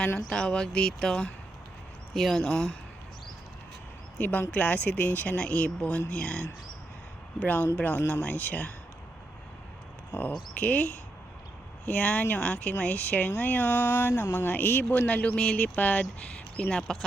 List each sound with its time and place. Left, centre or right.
0.3 s speech: centre
4.2 s speech: left
7.3 s speech: left
10.1 s speech: left
11.9 s speech: left
16.7 s speech: centre